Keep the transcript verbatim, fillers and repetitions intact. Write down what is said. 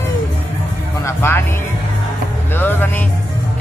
Con la Fanny. Saludos, Dani.